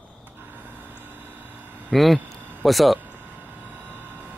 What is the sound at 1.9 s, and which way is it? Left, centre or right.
Speech, centre.